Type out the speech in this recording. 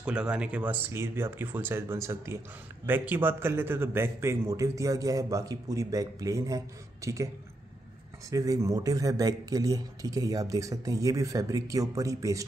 इसको लगाने के बाद स्लीव भी आपकी फुल साइज़ बन सकती है। बैक की बात कर लेते हैं तो बैक पे एक मोटिव दिया गया है, बाकी पूरी बैक प्लेन है, ठीक है। सिर्फ एक मोटिव है बैक के लिए, ठीक है। ये आप देख सकते हैं, ये भी फैब्रिक के ऊपर ही पेस्ट।